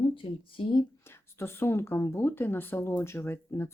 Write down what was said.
Тільці, стосункам бути, насолоджуватися.